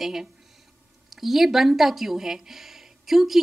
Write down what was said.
हैं। ये बनता क्यों है? क्योंकि।